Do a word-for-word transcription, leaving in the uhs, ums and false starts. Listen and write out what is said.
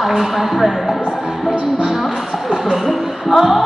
My friends, it enchants people. Oh.